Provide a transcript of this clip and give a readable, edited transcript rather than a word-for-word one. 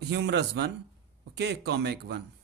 Humorous one, okay, comic one.